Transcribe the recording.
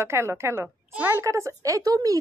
খেলো খেলো, স্মাইল করো। এই তুমি।